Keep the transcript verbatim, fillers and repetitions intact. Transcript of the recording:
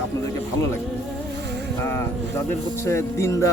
আপনাদেরকে ভালো লাগবে। আহ, যাদের হচ্ছে দিনদার।